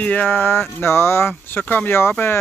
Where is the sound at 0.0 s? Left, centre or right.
Centre.